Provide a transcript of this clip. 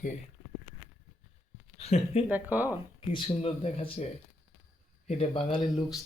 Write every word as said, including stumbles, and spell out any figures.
দেখো। কি সুন্দর দেখাচ্ছে, এটা বাঙালি লুকস।